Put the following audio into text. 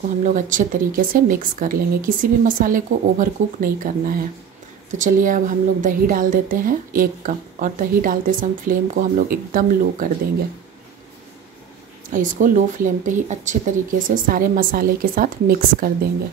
को हम लोग अच्छे तरीके से मिक्स कर लेंगे। किसी भी मसाले को ओवर कुक नहीं करना है। तो चलिए अब हम लोग दही डाल देते हैं 1 कप, और दही डालते समय फ्लेम को हम लोग एकदम लो कर देंगे। और इसको लो फ्लेम पे ही अच्छे तरीके से सारे मसाले के साथ मिक्स कर देंगे।